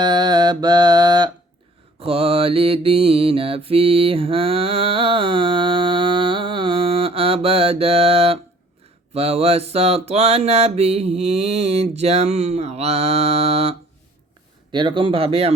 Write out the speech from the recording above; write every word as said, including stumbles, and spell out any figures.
খালিদিনা ফিহা আবাদা ফাওয়াসাতনা বিহি জামআ। এরকমভাবে।